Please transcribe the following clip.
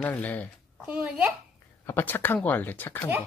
할래. 고무줄? 아빠 착한 거 할래, 착한 거.